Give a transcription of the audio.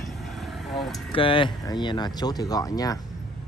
Ok, anh em nào chốt thì gọi nha.